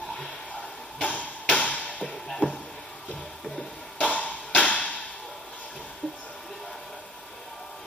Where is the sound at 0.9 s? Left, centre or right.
Left.